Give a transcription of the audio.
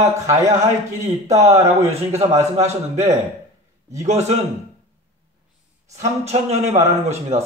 가야 할 길이 있다라고 예수님께서 말씀을 하셨는데 이것은 3000년을 말하는 것입니다.